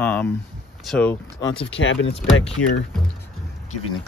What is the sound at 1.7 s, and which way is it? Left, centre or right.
Speech, left.